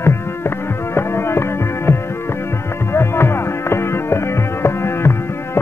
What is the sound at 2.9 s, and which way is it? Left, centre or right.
Music, left.